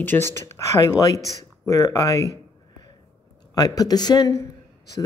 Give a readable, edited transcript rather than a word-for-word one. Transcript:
Just highlight where I put this in so